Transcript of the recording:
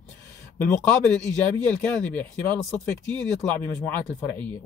بالمقابل الإيجابية الكاذبة احتمال الصدفة كثير يطلع بمجموعات الفرعية.